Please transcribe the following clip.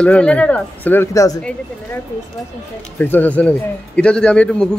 ছেলেরও আছে। ছেলের কিতা আছে? এই যে ছেলের ফেস ওয়াশ আছে। ফেস ওয়াশ আছে না? হ্যাঁ। এটা যদি আমি একটু মুখ।